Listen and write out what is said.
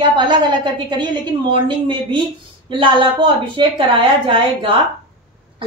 आप अलग अलग करके करिए, लेकिन मॉर्निंग में भी लाला को अभिषेक कराया जाएगा।